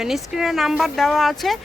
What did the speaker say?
স্ক্রিনে নাম্বার দেওয়া আছে।